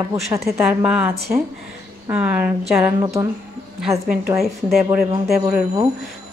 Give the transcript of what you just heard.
আব্বুর সাথে তার মা আছে, আর যারা নতুন হাজব্যান্ড ওয়াইফ, দেবর এবং দেবরের বউ।